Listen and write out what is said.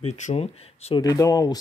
Bedroom. So the other one will.